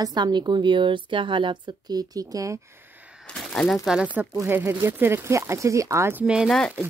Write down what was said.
अस्सलाम वालेकुम व्यूअर्स, क्या हाल आप सबके? ठीक है, अल्लाह ताला सबको खैर खैरियत से रखे। अच्छा जी, आज मैं ना।